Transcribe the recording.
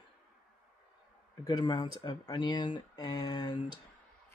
A good amount of onion and